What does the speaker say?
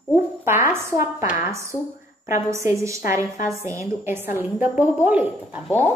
O passo a passo para vocês estarem fazendo essa linda borboleta, tá bom?